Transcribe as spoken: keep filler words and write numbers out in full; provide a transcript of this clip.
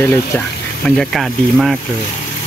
ได้เลยจ้ะบรรยากาศดีมากเลย